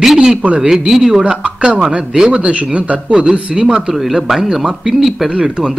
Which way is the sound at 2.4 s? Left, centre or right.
Right.